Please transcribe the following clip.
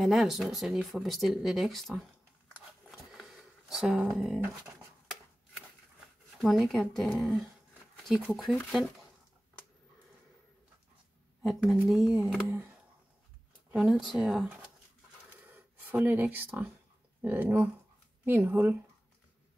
Man er altså nødt til at lige få bestilt lidt ekstra. Så må ikke, at de kunne købe den. At man lige bliver nødt til at få lidt ekstra. Jeg ved nu, min hul.